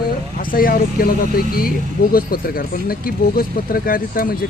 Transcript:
असाही आरोप केला जातोय की बोगस पत्रकार, पण नक्की बोगस पत्रकारिता म्हणजे?